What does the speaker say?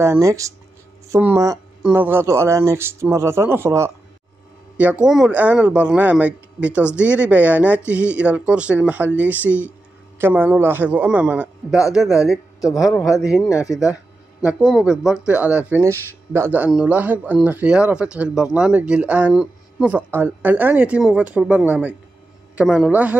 Next، ثم نضغط على Next مرة أخرى. يقوم الآن البرنامج بتصدير بياناته إلى القرص المحلي C كما نلاحظ أمامنا. بعد ذلك تظهر هذه النافذة، نقوم بالضغط على Finish بعد أن نلاحظ أن خيار فتح البرنامج الآن مفعل. الآن يتم فتح البرنامج كما نلاحظ.